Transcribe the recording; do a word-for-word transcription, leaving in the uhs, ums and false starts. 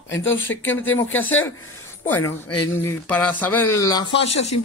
Entonces, ¿qué tenemos que hacer? Bueno, en, para saber la falla, simplemente